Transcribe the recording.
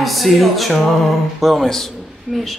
Sićom. Koje je ovo meso? Miša.